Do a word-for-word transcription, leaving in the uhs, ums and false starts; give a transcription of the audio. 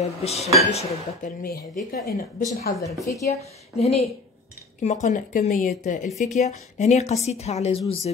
باش يشرب بك الماء هذاك. أنا باش نحضر الفاكهة لهنا كما قلنا كمية الفاكهة لهنا قصيتها على زوز.